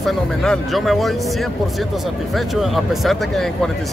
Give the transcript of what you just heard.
Fenomenal, yo me voy 100% satisfecho, a pesar de que en 45